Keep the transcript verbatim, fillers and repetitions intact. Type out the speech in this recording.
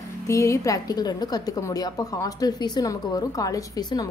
Theory practical ரெண்டும் கற்றுக்க முடியும். அப்போ ஹாஸ்டல் ஃபீஸும் நமக்கு வரும், காலேஜ் ஃபீஸும் நமக்கு.